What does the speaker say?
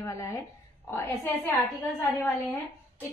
वाला है और ऐसे ऐसे आर्टिकल्स आने वाले हैं।